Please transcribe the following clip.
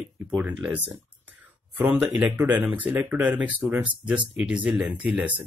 Important lesson. From the electrodynamics students, just it is a lengthy lesson.